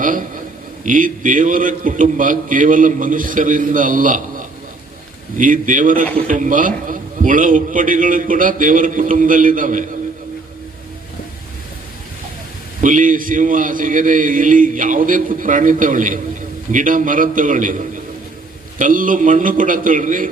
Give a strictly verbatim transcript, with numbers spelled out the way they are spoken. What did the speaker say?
ಈ ದೇವರ ಕುಟುಂಬ ಕೇವಲ ಮನುಷ್ಯರಿಂದ ಅಲ್ಲ. ಈ ದೇವರ ಕುಟುಂಬ ಹುಳ ಹುಪ್ಪಡಿಗಳು ಕೂಡ ದೇವರ ಕುಟುಂಬದಲ್ಲಿದ್ದಾವೆ. ಹುಲಿ, ಸಿಂಹ, ಸಿಗರೆ, ಇಲಿ, ಯಾವುದೇ ಪ್ರಾಣಿ ತಗೊಳ್ಳಿ, ಗಿಡ ಮರ ತಗೊಳ್ಳಿ, ಕಲ್ಲು ಮಣ್ಣು ಕೂಡ ತಗೊಳ್ರಿ.